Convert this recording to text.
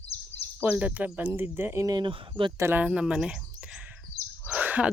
ಹೊಲ್ದ ಹತ್ರ ಬಂದಿದ್ದೆ. ಇನ್ನೇನು ಗೊತ್ತಲ್ಲ ನಮ್ಮನೆ. ಅದು.